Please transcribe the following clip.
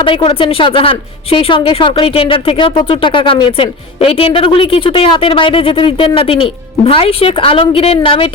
আদায় করেছেন শাহজাহান। সেই সঙ্গে সরকারি টেন্ডার থেকেও প্রচুর টাকা কামিয়েছেন। এই টেন্ডারগুলি কিছুতেই হাতের বাইরে যেতে দিতেন না তিনি। ভাই শেখ আলমগীরের নামে।